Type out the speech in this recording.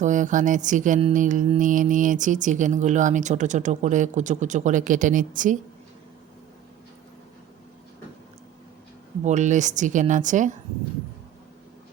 তো এখানে চিকেন নিয়ে নিয়েছি। চিকেনগুলো আমি ছোট ছোট করে কুচো কুচো করে কেটে নিচ্ছি। বোনলেস চিকেন আছে।